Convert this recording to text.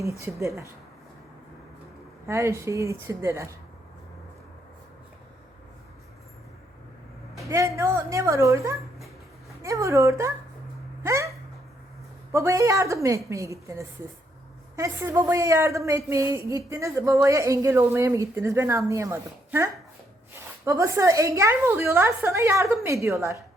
İçindeler. Her şeyin içindeler. Ne var orada? Ne var orada? He? Babaya yardım mı etmeye gittiniz siz? He, siz babaya yardım mı etmeye gittiniz, babaya engel olmaya mı gittiniz? Ben anlayamadım. He? Babası engel mi oluyorlar, sana yardım mı ediyorlar?